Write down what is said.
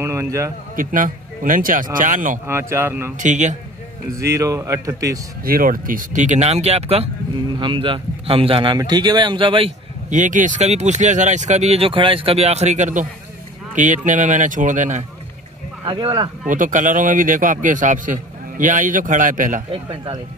49। कितना? 49 49। हाँ, 49। ठीक है। 038। 038। ठीक है। नाम क्या है आपका? हमजा। हमजा नाम है। ठीक है भाई हमजा भाई, ये कि इसका भी पूछ लिया ज़रा, इसका भी ये जो खड़ा है इसका भी आखिरी कर दो कि ये इतने में मैंने छोड़ देना है। आगे वाला वो तो कलरों में भी देखो आपके हिसाब से। ये आइए जो खड़ा है पहला। 145।